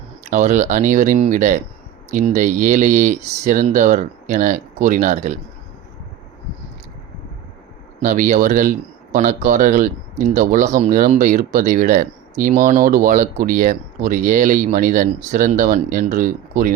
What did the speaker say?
அவர்கள் அனைவரையும் விட இந்த ஏழையே சிறந்தவர் என கூறினார்கள். நபி அவர்கள், பணக்காரர்கள் இந்த உலகம் நிரம்ப இருப்பதை விட ஈமானோடு வாழக்கூடிய ஒரு ஏழை மனிதன் சிறந்தவன் என்று கூறினார்.